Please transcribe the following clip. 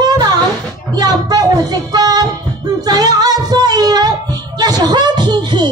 人，也无有一工，毋知影按怎样，也是好天气。